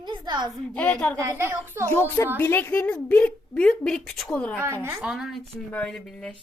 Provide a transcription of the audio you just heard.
Lazım Evet arkadaşlar. Yoksa Yoksa olmaz. bilekleriniz bir büyük biri küçük olur arkadaşlar. Aynen. Onun için böyle birleştirdim.